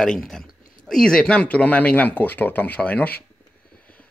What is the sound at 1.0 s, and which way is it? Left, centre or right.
Speech, centre.